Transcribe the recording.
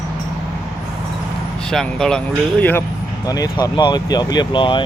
ช่างกำลังรื้ออยู่ครับ ตอนนี้ถอดหม้อก๋วยเตี๋ยวไปเรียบร้อย